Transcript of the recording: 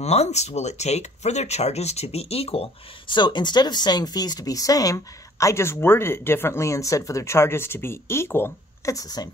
Months will it take for their charges to be equal? So instead of saying fees to be same, I just worded it differently and said for their charges to be equal. It's the same.